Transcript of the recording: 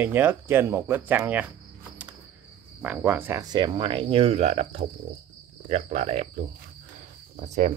Nhớt trên 1 lít xăng nha. Bạn quan sát xem máy như là đập thùng luôn, rất là đẹp luôn. Bạn xem.